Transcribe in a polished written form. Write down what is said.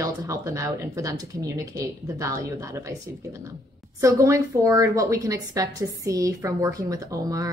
Able to help them out and for them to communicate the value of that advice you've given them. So going forward, what we can expect to see from working with Omar.